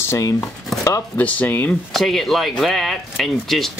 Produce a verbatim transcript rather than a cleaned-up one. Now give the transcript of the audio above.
Seam, up the seam, take it like that, and just